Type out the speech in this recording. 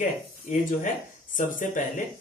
है, ये जो है सबसे पहले।